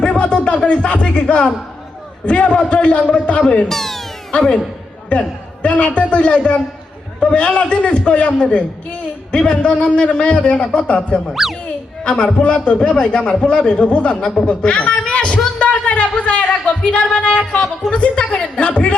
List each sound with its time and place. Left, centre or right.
0.0 s music: left
0.4 s speech: left
3.7 s speech: centre
4.3 s a man's voice: left
9.5 s speech: left
11.4 s a child's voice: centre
12.0 s a man's voice: left
14.4 s a sound: left
17.9 s speech: left